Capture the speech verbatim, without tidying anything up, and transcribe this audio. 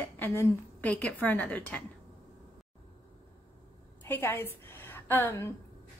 And then bake it for another ten. Hey guys, um,